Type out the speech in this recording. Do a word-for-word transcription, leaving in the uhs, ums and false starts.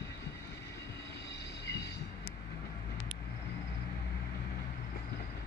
(no speech)